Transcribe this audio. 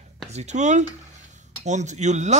Zitul. Und you.